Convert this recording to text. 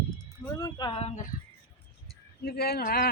முருங்கைக்காய்ங்க. இதுக்கு.